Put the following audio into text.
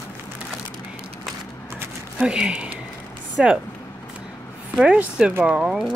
Okay, so first of all,